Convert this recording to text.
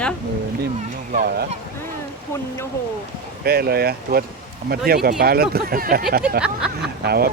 มือนิ่มรูปหล่อเหรอ หุ่นโอ้โห เป๊ะเลยอะตัวเอามาเทียบกับป้าแล้ว หาว่า